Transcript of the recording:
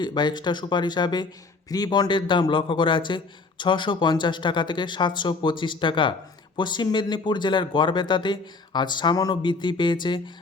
বা extra super হিসাবে free বন্ডের দাম লক্ষ্য করা আছে 650 টাকা থেকে 725 টাকা। পশ্চিম মেদিনীপুর জেলার গড়বেতাতে আজ সামান্য বৃদ্ধি পেয়েছে।